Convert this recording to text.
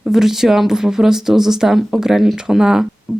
Wróciłam, bo po prostu zostałam ograniczona.